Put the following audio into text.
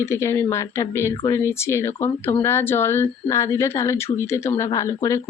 থেকে আমি মারটা বের করে নিচ্ছি এরকম। তোমরা জল না দিলে তাহলে ঝুড়িতে তোমরা ভালো করে।